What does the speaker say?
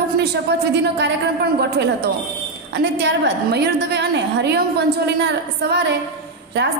પ્રમુખની શપથવિધિનો કાર્યક્રમ પણ ગોઠવેલ હતો અને ત્યારબાદ મયુર દવે અને હરિઓમ પંચોલીના સવારે રાસ.